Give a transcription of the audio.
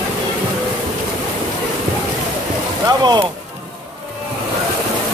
Brawo!